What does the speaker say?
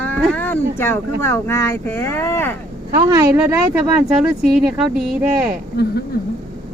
นเจ้าคือเว้าง่ายแท้ เขาให้เราได้ชาวบ้านชาวฤาษีเนี่ยเขาดีแท้